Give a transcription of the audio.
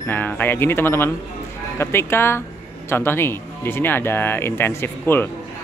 Nah, kayak gini teman-teman. Ketika contoh nih, di sini ada intensive cool.